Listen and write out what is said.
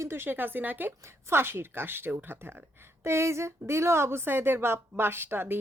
কিন্তু শেখ হাসিনাকে ফাঁসির কাস্টে উঠাতে হবে। তো এই যে দিল আবু সাইদের বাপ বাসটা।